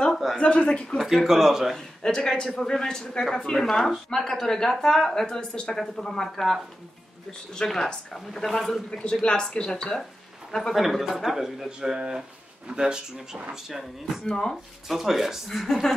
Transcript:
Tak. Zawsze w takich W takim kolorze. Czekajcie, powiemy jeszcze tylko, jaka firma. Marka to Regata, to jest też taka typowa marka, wiesz, żeglarska. Mój tata bardzo lubi takie żeglarskie rzeczy. Na pewno Fajnie, bo to jest takie, wiesz, widać, że deszczu nie przepuści ani nic. No. Co to jest?